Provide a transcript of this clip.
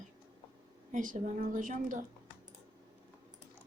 Neyse, ben alacağım da.